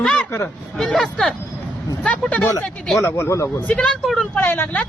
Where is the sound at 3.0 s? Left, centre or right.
Left.